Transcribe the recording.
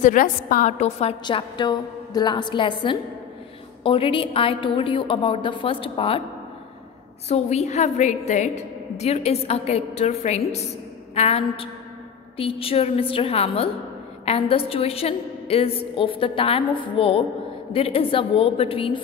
The rest part of our chapter, the last lesson. Already I told you about the first part. So we have read that there is a character Friends and teacher Mr. Hamel, and the situation is of the time of war. There is a war between